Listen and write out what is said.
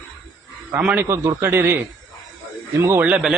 ಪ್ರಾಮಾಣಿಕವಾಗಿ ದುಡ್ಕಡೀರಿ, ನಿಮಗೂ ಒಳ್ಳೆ ಬೆಲೆ.